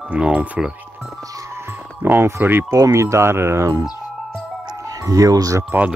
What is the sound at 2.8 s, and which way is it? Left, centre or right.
Speech, right.